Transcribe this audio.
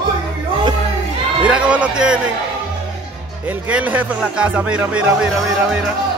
Mira cómo lo tienen. El que es el jefe en la casa, mira, mira, mira, mira, mira.